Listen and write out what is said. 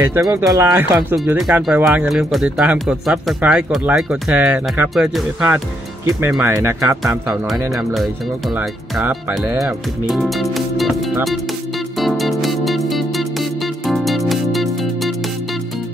จะพวกตัวลายความสุขอยู่ที่การปล่อยวางอย่าลืมกดติดตามกด Subscribe กดไลค์กดแชร์นะครับเพื่อจะไม่พลาดคลิปใหม่ๆนะครับตามสาวน้อยแนะนำเลยช่างตัวลายครับไปแล้วคลิปนี้สวัสดีครับ